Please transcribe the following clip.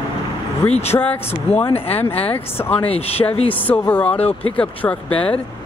Retrax 1MX on a Chevy Silverado pickup truck bed.